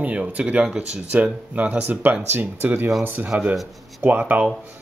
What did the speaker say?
有这个地方有个指针，那它是半径，这个地方是它的刮刀。